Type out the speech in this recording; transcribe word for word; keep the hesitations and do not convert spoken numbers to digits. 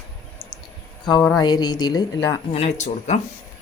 കവറായ രീതിയിൽ എല്ലാം ഇങ്ങനെ വെച്ച് കൊടുക്കാം.